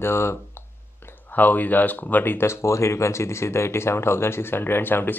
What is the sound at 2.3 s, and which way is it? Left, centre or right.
Speech, left.